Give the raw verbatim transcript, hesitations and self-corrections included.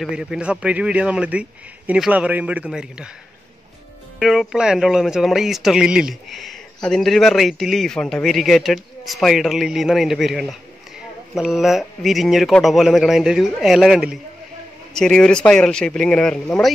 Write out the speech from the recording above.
പേര്. പിന്നെ separate video നമ്മളിത് ഇനി ഫ്ലവർ ചെയ്യുമ്പോൾ എടുക്കുന്നതായിരിക്കും കേട്ടോ. ഒരു പ്ലാന്റ് ഉള്ളതെന്ന് വെച്ചാൽ നമ്മുടെ ഈസ്റ്റർ ലില്ലില്ലേ, അതിന്റെ ഒരു വെറൈറ്റി ലീഫാണ് കേട്ടോ. Variegated spider lily എന്നാണ് അതിന്റെ പേര്. കണ്ട, നല്ല വിരിഞ്ഞൊരു കൊട പോലെ നിൽക്കണം. അതിന്റെ ഒരു ഇല കണ്ടില്ലേ, ചെറിയൊരു സ്പൈറൽ ഷേപ്പിൽ ഇങ്ങനെ വരണം. നമ്മുടെ.